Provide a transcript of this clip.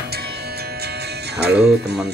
Halo teman.